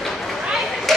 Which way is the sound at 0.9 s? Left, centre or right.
Centre.